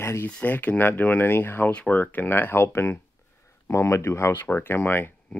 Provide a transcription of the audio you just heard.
Daddy's sick and not doing any housework and not helping Mama do housework, am I?